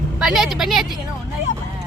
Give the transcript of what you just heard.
பண்ணியாச்சு பண்ணியாச்சு.